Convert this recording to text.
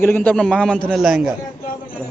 এগুলো কিন্তু আপনার মাহামান্থানের লেহেঙ্গা।